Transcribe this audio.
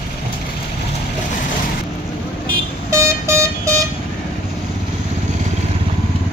(no speech)